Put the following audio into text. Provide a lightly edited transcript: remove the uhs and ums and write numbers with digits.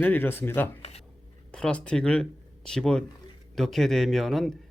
이렇습니다. 플라스틱을 집어 넣게 되면은